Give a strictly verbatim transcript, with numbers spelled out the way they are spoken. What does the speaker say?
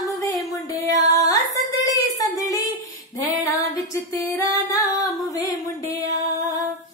वे मुंडिया, संदड़ी संदड़ी नैना विच तेरा नाम वे मुंडिया।